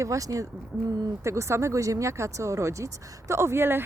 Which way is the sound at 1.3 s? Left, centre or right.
Right.